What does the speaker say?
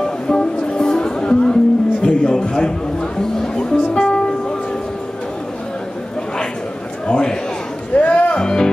Hey, you okay? Oh yeah. Yeah.